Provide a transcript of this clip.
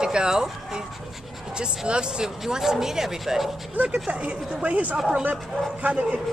To go. He just loves to, he wants to meet everybody. Look at that, the way his upper lip kind of, it